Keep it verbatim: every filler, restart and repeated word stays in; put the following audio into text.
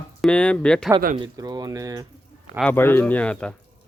અમે બેઠા હતા મિત્રો, અને આ ભાઈ ત્યાં હતા.